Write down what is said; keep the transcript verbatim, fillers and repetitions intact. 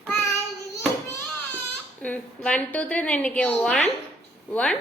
One two three എണ്ണിക്കേ. One one.